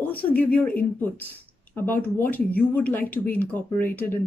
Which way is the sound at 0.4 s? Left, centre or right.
Centre.